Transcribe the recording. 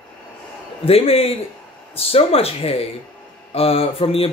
They made so much hay from the